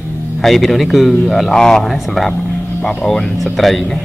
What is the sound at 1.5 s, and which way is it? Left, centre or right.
Speech, centre.